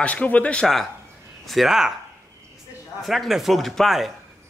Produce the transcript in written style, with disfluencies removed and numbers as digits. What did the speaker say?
Acho que eu vou deixar. Será? Será que não é fogo de paia?